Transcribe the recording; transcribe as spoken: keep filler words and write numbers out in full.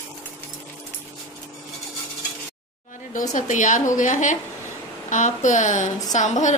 हमारे डोसा तैयार हो गया है। आप सांभर।